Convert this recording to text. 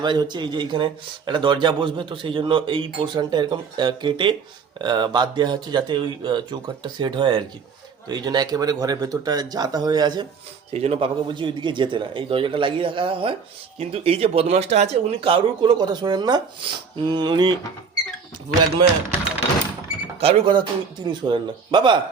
হচ্ছে এই যে এইখানে একটা দরজা বসবে, তো সেই জন্য এই পোর্শনটা এরকম কেটে বাদ দেওয়া হচ্ছে, যাতে ওই চৌকাঠটা সেট হয় আর কি। তো এই জন্য একেবারে ঘরের ভেতরটা যাতা হয়ে আছে, সেই জন্য বাবাকে বলছি ওইদিকে যেতে না, এই দরজাটা লাগিয়ে রাখা হয়। কিন্তু এই যে বদমাসটা আছে, উনি কারোর কোনো কথা শোনেন না, উনি পুরো একদম কারোর কথা তিনি শোনেন না। বাবা।